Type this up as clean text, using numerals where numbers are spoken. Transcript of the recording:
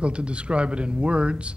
To describe it in words.